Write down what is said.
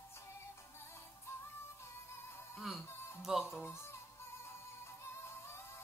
Vocals.